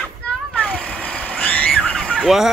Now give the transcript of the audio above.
What